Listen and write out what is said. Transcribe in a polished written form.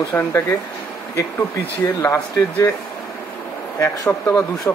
মোশনটাকে একটু পিছিয়ে লাস্টের যে এক সপ্তাহ বা 2 সপ্তাহ।